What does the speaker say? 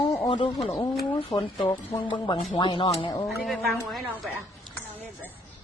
โอ้ ดูพุ่น โอ้ย ฝนตก เบิ่ง เบิ่งบังหัวให้น้องเนี่ย โอ้ อันนี้ไปบังหัวให้น้องไปอ่ะ น้องเล่นไป